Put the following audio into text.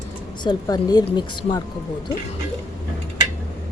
ಸ್ವಲ್ಪ ನೀರು ಮಿಕ್ಸ್ ಮಾಡ್ಕೋಬೋದು.